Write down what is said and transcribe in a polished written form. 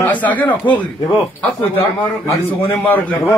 A sagena ko xiri. A kota, a di sogone maro xiri.